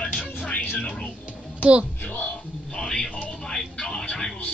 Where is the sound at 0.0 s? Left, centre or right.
Left.